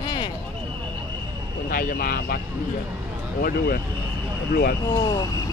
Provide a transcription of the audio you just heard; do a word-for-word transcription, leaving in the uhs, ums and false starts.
คนไทยจะมาวัดนี่เยอะโอ้ดูเลย ตำรวจ โอ้